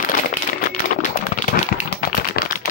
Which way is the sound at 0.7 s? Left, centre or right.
Left.